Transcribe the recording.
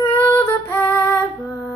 Through the perilous.